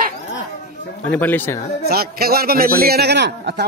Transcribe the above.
అన్ని పనులు ఇచ్చానా? చక్కగా మెల్లిగా.